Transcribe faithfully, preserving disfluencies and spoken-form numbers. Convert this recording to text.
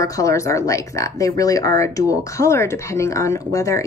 Colors are like that. They really are a dual color depending on whether